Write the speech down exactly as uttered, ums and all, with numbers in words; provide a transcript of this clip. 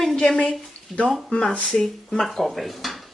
Będziemy do masy makowej.